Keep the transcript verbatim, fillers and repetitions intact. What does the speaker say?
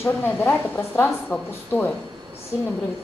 Черная дыра – это пространство пустое, с сильным.